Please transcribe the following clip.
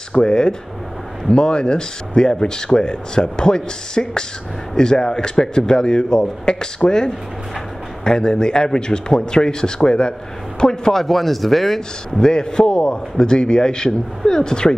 squared minus the average squared. So 0.6 is our expected value of x squared, and then the average was 0.3, so square that. 0.51 is the variance, therefore the deviation, it's a 3